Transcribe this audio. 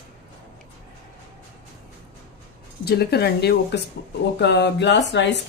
జీలకర్ర అండి, ఒక గ్లాస్ రైస్.